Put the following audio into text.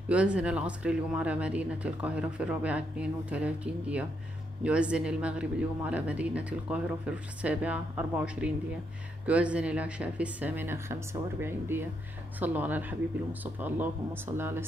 يؤذن العصر اليوم على مدينة القاهرة في 4:32. يؤذن المغرب اليوم على مدينة القاهرة في 7:24. يؤذن العشاء في 8:45. صلوا على الحبيب المصطفى. اللهم صل على.